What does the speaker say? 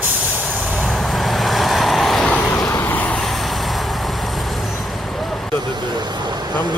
Доберемся. Там.